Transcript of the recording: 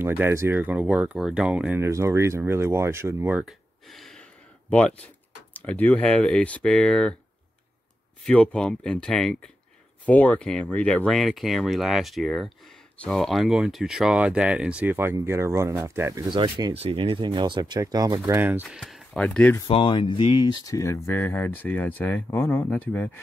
Like that. It's either going to work or don't, and there's no reason really why it shouldn't work. But I do have a spare fuel pump and tank for a Camry that ran a Camry last year. So I'm going to try that and see if I can get her running off that, because I can't see anything else. I've checked all my grounds. I did find these two, very hard to see, I'd say. Oh no, not too bad.